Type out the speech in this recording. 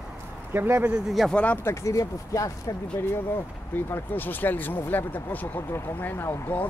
Και βλέπετε τη διαφορά από τα κτίρια που φτιάχτηκαν την περίοδο του υπαρκτού σοσιαλισμού. Βλέπετε πόσο χοντροκομμένα, ογκώδη.